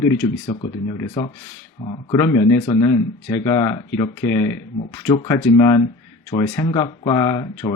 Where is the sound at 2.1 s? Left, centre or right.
Centre.